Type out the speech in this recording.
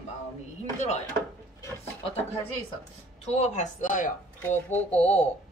마음이 힘들어요. 어떡하지? 그래서 두어봤어요. 두어보고.